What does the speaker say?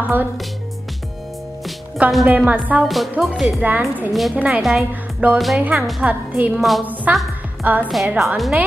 Hơn. Còn về mặt sau của thuốc trị rán sẽ như thế này đây. Đối với hàng thật thì màu sắc sẽ rõ nét.